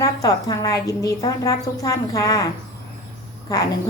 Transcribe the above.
รับตอบทางไลน์ยินดีต้อนรับทุกท่านค่ะ ค่ะหนึ่ง